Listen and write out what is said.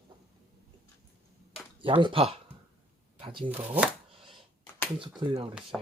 양파 다진 거 한 스푼이라고 그랬어요.